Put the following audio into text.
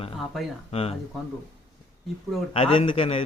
ఆ పైన అది కొనరు. ఇప్పుడు అది ఎందుకని?